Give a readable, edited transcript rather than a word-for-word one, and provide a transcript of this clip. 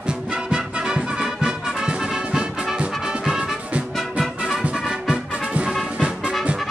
(no speech)